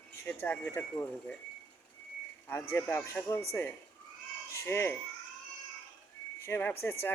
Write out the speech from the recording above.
সে চাকরিটা করবে। আর যে ব্যবসা করছে সে সে ভাবছে।